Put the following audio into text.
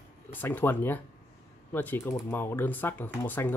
Xanh thuần nhé. Nó chỉ có một màu đơn sắc là màu xanh thôi.